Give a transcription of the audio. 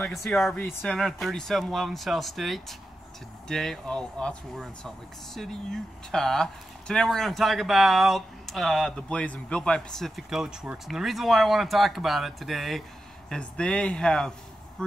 Legacy RV Center, 3711 South State. Today, oh, awesome, we're in Salt Lake City, Utah. Today we're going to talk about the Blaz'n, built by Pacific Coachworks. And the reason why I want to talk about it today is they have